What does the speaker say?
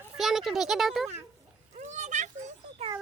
সিয়াম, একটু ঢেকে দাও তো।